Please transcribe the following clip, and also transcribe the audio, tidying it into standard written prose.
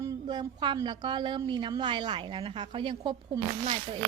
เริ่มคว่ำแล้วก็เริ่มมีน้ำลายไหลแล้วนะคะเขายังควบคุมน้ำลายตัวเอง